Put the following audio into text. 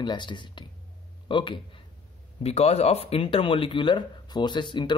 Elasticity. Okay, because of intermolecular forces.